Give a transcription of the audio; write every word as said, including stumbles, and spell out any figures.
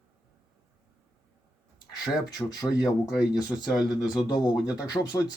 Шепчуть, що є в Україні соціальне незадоволення. Так щоб соц...